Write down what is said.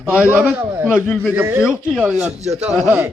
Ay evet, buna gülmeyecek bir şey yok ki yani. Tamam.